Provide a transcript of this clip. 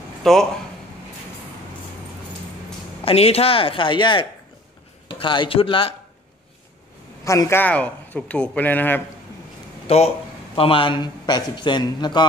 โต๊ะ อันนี้ถ้าขายแยก ขายชุดละ 1,900ถูกๆไปเลยนะครับ โต๊ะประมาณ 80 เซนแล้วก็